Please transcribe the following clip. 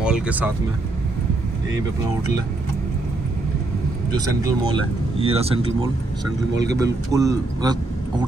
Mall के साथ में यहीं पे अपना होटल है जो सेंट्रल मॉल है। ये रहा central mall. Central mall के बिल्कुल मतलब।